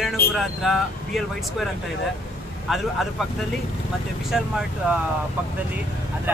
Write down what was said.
ಹತ್ರ BL white square ಅಂತ ಇದೆ, ಅದ್ರ ಪಕ್ಕದಲ್ಲಿ ಮತ್ತು ವಿಶಾಲ್ ಮಾರ್ಟ್ ಪಕ್ಕದಲ್ಲಿ, ಅಂದರೆ.